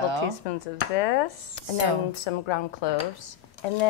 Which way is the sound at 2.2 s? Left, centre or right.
Left.